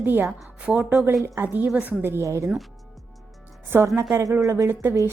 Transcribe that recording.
ദിയ ഫോട്ടോകളിൽ അതീവ സുന്ദരിയായിരുന്നു. സ്വർണ്ണക്കരകളുള്ള വെളുത്ത.